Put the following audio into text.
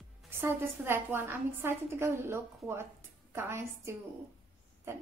Excited for that one. I'm excited to go look what guys do that.